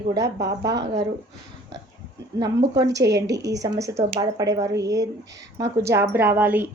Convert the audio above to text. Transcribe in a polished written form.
కూడా బాబా గారు నమ్ముకొని చేయండి. ఈ సమస్యతో బాధపడేవారు మాకు జాబ్ రావాలి.